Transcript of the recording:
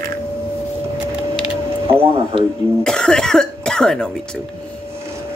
I want to hurt you. I know, me too.